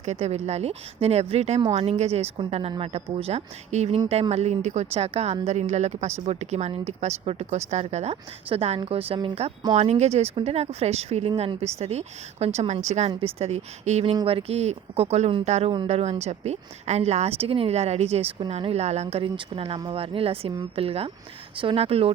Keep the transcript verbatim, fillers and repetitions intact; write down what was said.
అయితే వెళ్ళాలి. నేను ఎవ్రీ టైం మార్నింగే చేసుకుంటాను అనమాట పూజ. ఈవినింగ్ టైం మళ్ళీ ఇంటికి వచ్చాక అందరి ఇళ్ళలోకి పసుబొట్టుకి, మన ఇంటికి పసుబొట్టుకి వస్తారు కదా, సో దానికోసం ఇంకా మార్నింగే చేసుకుంటే నాకు ఫ్రెష్ ఫీలింగ్ అనిపిస్తుంది, కొంచెం మంచిగా అనిపిస్తుంది. ఈవినింగ్ వరకు ఒక్కొక్కరు ఉంటారు ఉండరు అని చెప్పి. అండ్ లాస్ట్కి నేను ఇలా రెడీ చేసుకున్నాను, ఇలా అలంకరించుకున్నాను అమ్మవారిని ఇలా సింపుల్గా. సో నాకు లో.